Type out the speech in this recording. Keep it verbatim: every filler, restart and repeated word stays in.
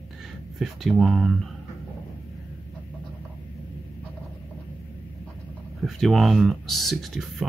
fifty-one, fifty-one, sixty-five.